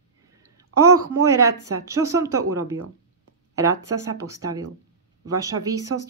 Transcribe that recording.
Och, môj radca, čo som to urobil? Radca sa postavil. Vaša výsosť.